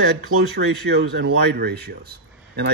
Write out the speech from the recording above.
Had close ratios and wide ratios. And I